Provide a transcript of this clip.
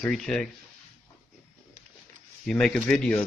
Three checks. You make a video.